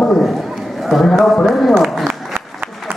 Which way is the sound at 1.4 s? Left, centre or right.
Centre.